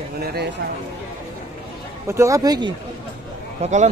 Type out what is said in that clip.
Ngene Resa. Wedok kabeh iki. Bakalan.